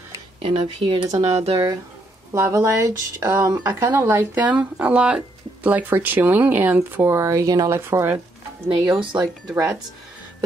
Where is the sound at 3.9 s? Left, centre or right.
Right.